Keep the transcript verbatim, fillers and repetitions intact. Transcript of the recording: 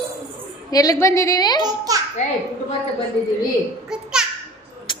ಎಲ್ಲಿಗೆ ಬಂದಿದ್ದೀವಿ? ಏಯ್, ಪುಟ್ಟಪರ್ತಿ ಬಂದಿದ್ದೀವಿ.